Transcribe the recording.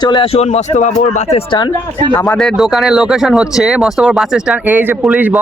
চলে আসুন Mostafapur bus stand. আমাদের দোকানের লোকেশন হচ্ছে মস্তফাপুর বাস স্ট্যান্ড। এই যে পুলিশ।